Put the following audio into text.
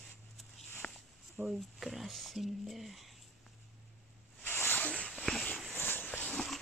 Old grass in there.